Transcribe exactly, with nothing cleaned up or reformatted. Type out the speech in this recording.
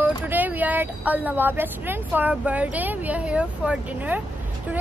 So today we are at Al Nawab restaurant for our birthday. We are here for dinner. Today.